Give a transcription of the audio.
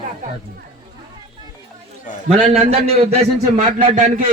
మనల్ని అందరినీ ఉద్దేశించి మాట్లాడడానికి.